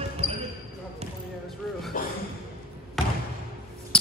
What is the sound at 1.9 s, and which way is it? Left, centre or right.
Speech, left.